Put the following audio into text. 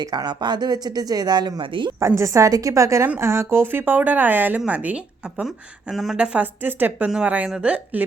കാണും. അപ്പോൾ അത് വെച്ചിട്ട് ചെയ്താലും മതി. പഞ്ചസാരയ്ക്ക് പകരം കോഫി പൗഡർ ആയാലും മതി. അപ്പം നമ്മുടെ ഫസ്റ്റ് സ്റ്റെപ്പ് എന്ന് പറയുന്നത്.